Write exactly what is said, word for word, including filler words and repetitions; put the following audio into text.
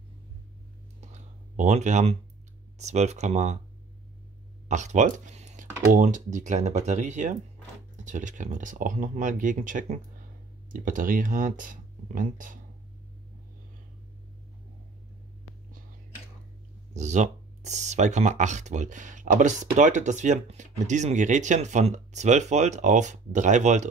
Und wir haben zwölf Komma acht Volt. Und die kleine Batterie hier, natürlich können wir das auch nochmal gegenchecken. Die Batterie hat, Moment, so, zwei Komma acht Volt. Aber das bedeutet, dass wir mit diesem Gerätchen von zwölf Volt auf drei Volt